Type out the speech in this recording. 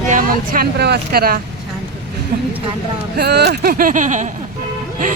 या मग, छान प्रवास करा. छान करतो, तुम्ही छान राहा. हो.